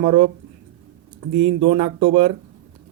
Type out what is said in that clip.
समारोप दिन 2 ऑक्टोबर.